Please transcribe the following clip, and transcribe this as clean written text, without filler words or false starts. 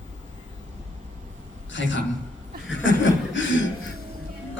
ใครขำ